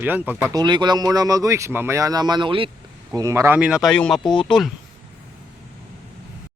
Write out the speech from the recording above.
Ayan, pagpatuloy ko lang muna mga gawiks, mamaya naman ulit kung marami na tayong maputol.